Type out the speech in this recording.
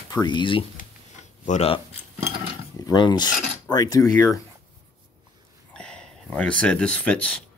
Pretty easy, but it runs right through here. Like I said, this fits.